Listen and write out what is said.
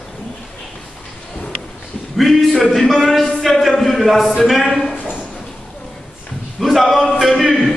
Oui, ce dimanche, septième jour de la semaine, nous avons tenu.